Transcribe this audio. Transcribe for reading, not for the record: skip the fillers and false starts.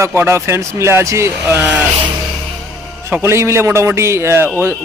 কটা ফ্রেন্ডস মিলে আছি, সকলেই মিলে মোটামুটি।